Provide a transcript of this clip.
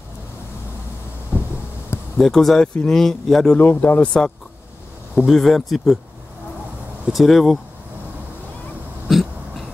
Dès que vous avez fini, il y a de l'eau dans le sac. Vous buvez un petit peu. Étirez-vous.